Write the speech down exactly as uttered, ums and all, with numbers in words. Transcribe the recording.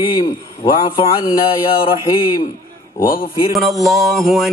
واعف عنا يا رحيم واغفر الله.